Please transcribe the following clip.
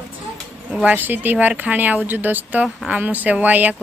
वासी त्योहार खाणे आवजो दोस्तो, आमु सेवाया।